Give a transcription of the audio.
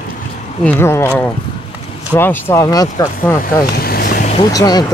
I novo ovo. Svašta, ali znate kako se ono kaže, kuća.